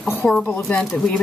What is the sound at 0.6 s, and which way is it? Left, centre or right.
Speech, centre.